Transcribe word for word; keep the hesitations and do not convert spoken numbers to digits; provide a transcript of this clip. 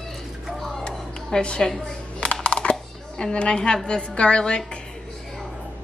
I should. And then I have this garlic.